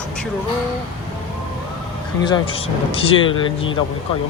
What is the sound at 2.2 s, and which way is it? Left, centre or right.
Speech, centre.